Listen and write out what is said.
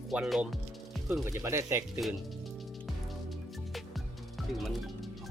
ควันลม ผึ้งก็จะบ่ได้แตกตื่น ซึ่งมัน